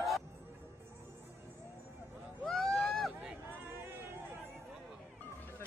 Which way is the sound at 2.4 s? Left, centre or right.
Centre.